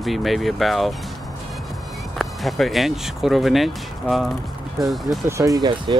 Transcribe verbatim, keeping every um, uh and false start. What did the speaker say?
Be maybe about half an inch, quarter of an inch, uh, because just to show you guys here.